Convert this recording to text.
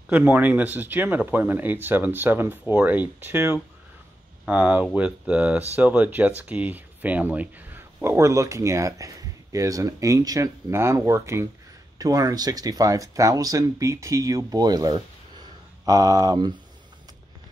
Good morning, this is Jim at appointment 877482 with the Silva Jetski family. What we're looking at is an ancient, non-working 265,000 BTU boiler.